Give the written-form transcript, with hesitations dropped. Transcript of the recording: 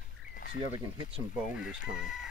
See if I can hit some bone this time.